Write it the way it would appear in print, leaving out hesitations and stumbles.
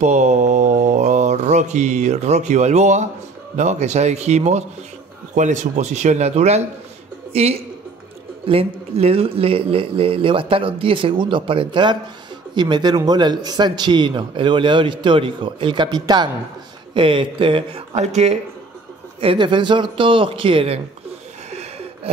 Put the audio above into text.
Por Rocky Balboa, ¿no? Que ya dijimos cuál es su posición natural, y le bastaron 10 segundos para entrar y meter un gol al Sanchino, el goleador histórico, el capitán, al que en Defensor todos quieren.